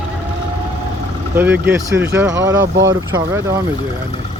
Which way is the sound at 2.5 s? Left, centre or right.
Right.